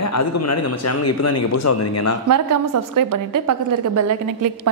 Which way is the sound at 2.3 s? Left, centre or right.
Right.